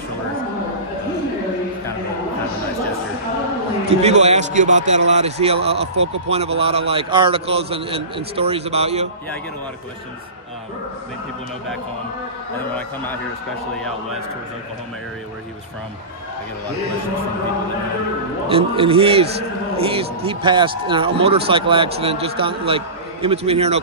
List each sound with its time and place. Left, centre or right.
3.9 s a man's voice: centre
18.5 s speech: centre